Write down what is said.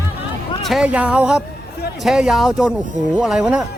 แชร์ยาวครับ แชร์ยาวจน โอ้โห อะไรวะนะ